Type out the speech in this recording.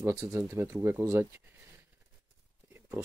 20 cm jako zeď.